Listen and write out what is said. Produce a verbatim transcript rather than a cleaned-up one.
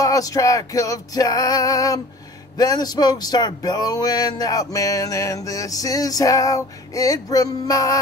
Lost track of time. Then the smoke started bellowing out, man, and this is how it reminds.